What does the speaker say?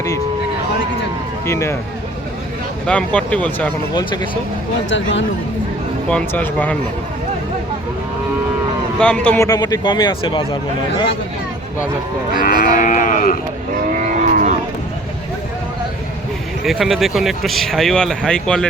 কিনে দাম কতটি বলছে এখনো? বলছে কিছু? 50-52। 50-52। দাম তো মোটামুটি কমই আছে বাজার মনে হয় না? বাজার কম। এখানে দেখুন একটু সাইওয়াল হাই কোয়ালিটি।